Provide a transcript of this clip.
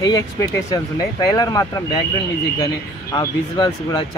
High expectations ఉన్నాయి. Trailer మాత్రం background music కానీ ఆ విజువల్స్ కూడా.